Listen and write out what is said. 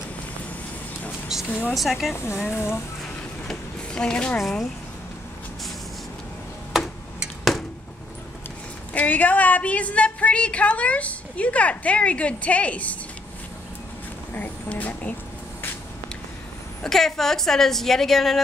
Oh, just give me 1 second and I will fling it around. There you go, Abby. Isn't that pretty colors? You got very good taste. All right, point it at me. Okay, folks, that is yet again another